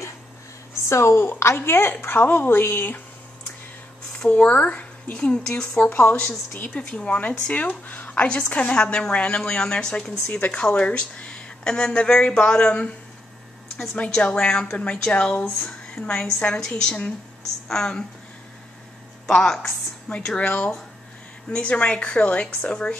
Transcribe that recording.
So I get probably 4. You can do 4 polishes deep if you wanted to. I just kind of have them randomly on there so I can see the colors. And then the very bottom is my gel lamp and my gels and my sanitation box, my drill. And these are my acrylics over